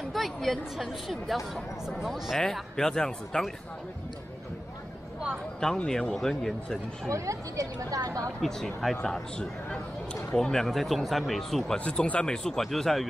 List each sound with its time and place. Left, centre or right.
0.1 s speech: centre
2.3 s speech: centre
5.6 s speech: centre
7.1 s speech: right
8.4 s speech: centre
11.8 s speech: centre